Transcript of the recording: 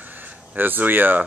As we